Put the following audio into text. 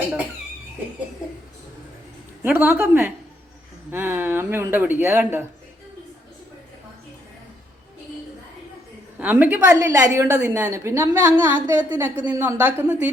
കണ്ടോ? ഇങ്ങോട്ട് നോക്കമ്മേ. ആ, അമ്മ ഉണ്ട പിടിക്കുക കണ്ടോ? അമ്മയ്ക്ക് പല്ലില്ല അരി ഉണ്ട തിന്നാൻ. പിന്നെ അമ്മ അങ്ങ് ആഗ്രഹത്തിനൊക്കെ നിന്ന് ഉണ്ടാക്കുന്ന.